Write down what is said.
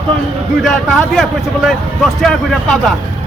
দুইটা টাকা দিয়া কইছে বলে 10 টাকা করে পাবা।